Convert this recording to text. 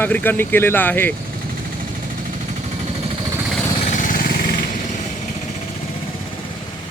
नागरिकांनी केलेला आहे.